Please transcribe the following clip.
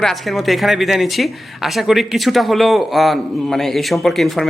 আজকের মতো এখানে বিদায় নিচ্ছি। আশা করি কিছুটা হলেও মানে এই সম্পর্কে ইনফরমেশন।